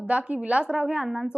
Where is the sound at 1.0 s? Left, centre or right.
Centre.